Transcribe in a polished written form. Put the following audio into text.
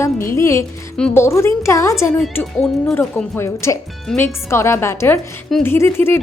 মিলিয়ে বড়দিনটা যেন একটু অন্যরকম হয়ে ওঠে। মিক্স করা ব্যাটার ধীরে ধীরে।